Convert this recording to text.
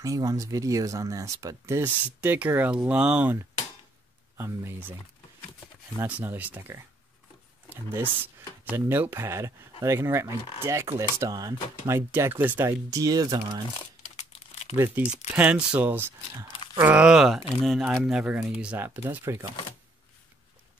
Anyone's videos on this, but this sticker alone, amazing. And that's another sticker. And this is a notepad that I can write my deck list on, my deck list ideas on, with these pencils. Ugh. And then I'm never going to use that, but that's pretty cool.